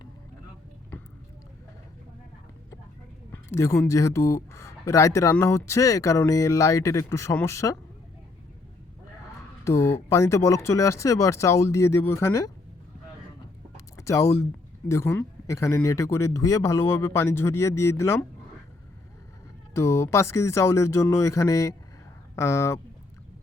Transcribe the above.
দেখুন, যেহেতু রাইতে রান্না হচ্ছে এ কারণে লাইটের একটু সমস্যা। তো পানিতে বলক চলে আসছে, এবার চাউল দিয়ে দেবো এখানে। চাউল দেখুন এখানে নেটে করে ধুয়ে ভালোভাবে পানি ঝরিয়ে দিয়ে দিলাম। তো 5 কেজি চাউলের জন্য এখানে।